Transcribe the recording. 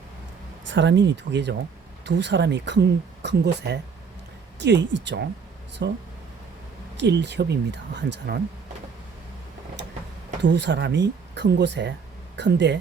사람인이 두 개죠. 두 사람이 큰 곳에 끼어 있죠. 그래서 낄협입니다. 한자는 두 사람이 큰 곳에 큰데.